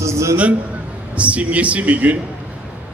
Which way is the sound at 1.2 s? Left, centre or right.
Right.